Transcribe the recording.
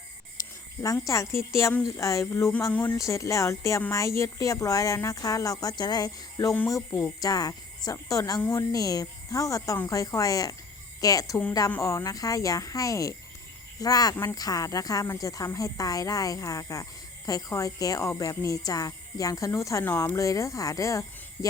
หลังจากที่เตรียมหลุมองุ่นเสร็จแล้วเตรียมไม้ยึดเรียบร้อยแล้วนะคะ เราก็จะได้ลงมือปลูกจ้าต้นองุ่นนี่เราก็ต้องค่อยๆแกะถุงดำออกนะคะ อย่าให้ รากมันขาดนะคะ มันจะทำให้ตายได้ค่ะก็ค่อยๆแกะออกแบบนี้จ้าอย่างทนุถนอมเลยเด้อค่ะเด้อ